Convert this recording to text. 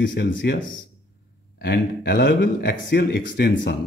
Celsius and allowable axial extension.